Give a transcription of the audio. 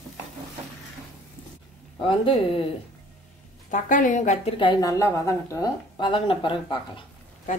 வந்து தக்காளியும் கத்திரிக்காயும் நல்லா வதங்கட்டும். வதங்கின பிறகு பார்க்கலாம்.